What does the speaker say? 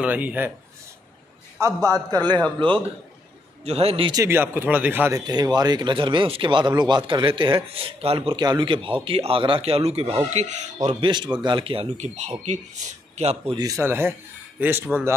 रही है। अब बात कर ले हम लोग जो है नीचे भी आपको थोड़ा दिखा देते हैं एक बार एक नज़र में, उसके बाद हम लोग बात कर लेते हैं कानपुर के आलू के भाव की, आगरा के आलू के भाव की और वेस्ट बंगाल के आलू के भाव की क्या पोजीशन है। वेस्ट बंगाल।